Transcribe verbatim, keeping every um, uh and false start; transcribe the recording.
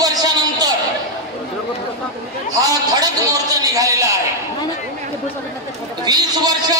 वर्षानंतर हा धडक मोर्चा निघालेला आहे. वीस वर्ष.